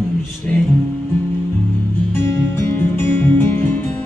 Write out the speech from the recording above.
Understand.